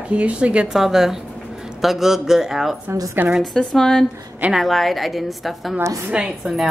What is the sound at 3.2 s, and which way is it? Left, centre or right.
Speech, right.